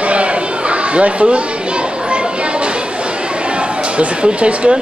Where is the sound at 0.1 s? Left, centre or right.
Right.